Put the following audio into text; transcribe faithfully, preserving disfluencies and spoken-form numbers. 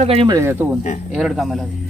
കഴിയുമ്പോഴേ ചത്തു പോകുന്നു, ഏറെടുക്കാൻ മേലാതെ.